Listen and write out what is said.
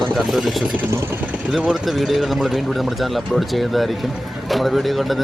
കണ്ടു വിശ്വസിക്കുന്നു. ഇതുപോലത്തെ വീഡിയോകൾ നമ്മൾ വീണ്ടും നമ്മുടെ ചാനൽ അപ്ലോഡ് ചെയ്യുന്നതായിരിക്കും. നമ്മുടെ വീഡിയോ കണ്ടത്.